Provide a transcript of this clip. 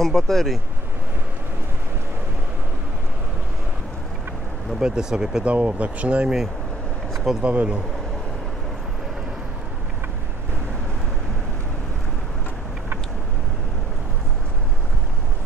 Baterii. No będę sobie pedałował tak przynajmniej spod Wawelu.